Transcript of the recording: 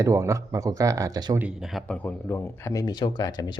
ดวงเนาะบางคนก็อาจจะโชคดีนะครับ บางคนดวงถ้าไม่มีโชคก็อาจจะไม่โช